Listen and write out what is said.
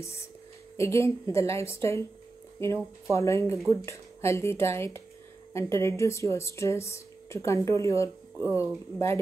Again, the lifestyle, following a good healthy diet and to reduce your stress, to control your bad.